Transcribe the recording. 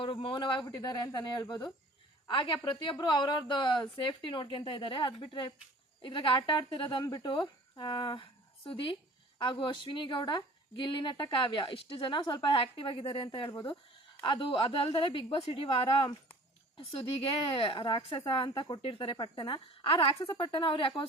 ಅವರು ಮೌನವಾಗ್ಬಿಟ್ಟಿದ್ದಾರೆ ಅಂತಾನೆ ಹೇಳ್ಬೋದು. ಹಾಗೆ ಪ್ರತಿಯೊಬ್ಬರು ಅವ್ರವ್ರದ್ದು ಸೇಫ್ಟಿ ನೋಡ್ಕೊಂತ ಇದ್ದಾರೆ. ಅದು ಬಿಟ್ಟರೆ ಇದ್ರಾಗ ಆಟ ಆಡ್ತಿರೋದು ಅಂದ್ಬಿಟ್ಟು ಸುದಿ ಹಾಗೂ ಅಶ್ವಿನಿ ಗೌಡ, ಗಿಲ್ಲಿ ನಟ, ಕಾವ್ಯ, ಇಷ್ಟು ಜನ ಸ್ವಲ್ಪ ಆ್ಯಕ್ಟಿವ್ ಆಗಿದ್ದಾರೆ ಅಂತ ಹೇಳ್ಬೋದು. ಅದಲ್ದಲೆ ಬಿಗ್ ಬಾಸ್ ಇಡೀ ವಾರ ಸುದಿಗೆ ರಾಕ್ಷಸ ಅಂತ ಕೊಟ್ಟಿರ್ತಾರೆ ಪಟ್ಟಣ. ಆ ರಾಕ್ಷಸ ಪಟ್ಟಣ ಅವ್ರು ಯಾಕೋ.